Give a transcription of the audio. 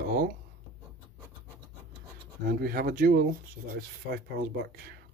All. And we have a jewel, so that is £5 back.